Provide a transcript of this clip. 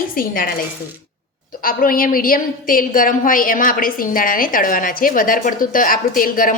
સિંગદાણા લઈશું. તો આપણું અહીંયા મીડિયમ તેલ ગરમ હોય એમાં આપણે સિંગદાણાને તળવાના છે. વધારે પડતું આપણું તેલ ગરમ.